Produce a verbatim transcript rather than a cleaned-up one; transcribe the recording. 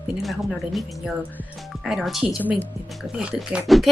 Thế nên là hôm nào đấy mình phải nhờ ai đó chỉ cho mình để mình có thể tự kẹp. Ok.